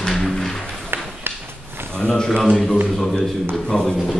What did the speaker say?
I'm not sure how many voters I'll get to, but probably won't.